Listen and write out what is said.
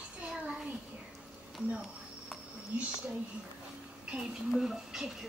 Get the hell out of here. No, you stay here. Okay, if you move, I'll kick your